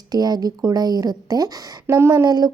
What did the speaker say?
ಟೇಸ್ಟಿಯಾಗಿ ಕೂಡ ಇರುತ್ತೆ. ನಮ್ಮ ಮನೆಯಲ್ಲೂ.